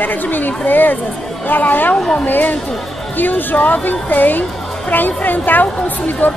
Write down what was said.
Feira de mini empresas, ela é um momento que o jovem tem para enfrentar o consumidor.